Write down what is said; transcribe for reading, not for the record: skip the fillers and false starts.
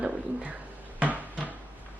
Halloween.